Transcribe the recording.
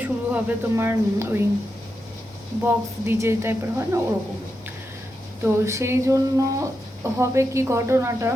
শুরু হবে তোমার ওই বক্স ডিজে টাইপের হয় না ওরকম। তো সেই জন্য হবে কি ঘটনাটা।